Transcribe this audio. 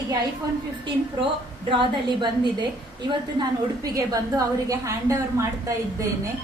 IPhone 15 pro ಡ್ರಾದಲ್ಲಿ ಬಂದಿದೆ. ಇವತ್ತು ನಾನು ಉಡುಪಿಗೆ ಬಂದು ಅವರಿಗೆ ಹ್ಯಾಂಡ್ ಓವರ್ ಮಾಡ್ತಾ ಇದ್ದೇನೆ.